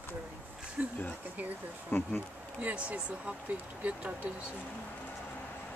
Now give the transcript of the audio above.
Purring. Yeah. I can hear her from Mm-hmm. Yeah, she's so happy to get attention.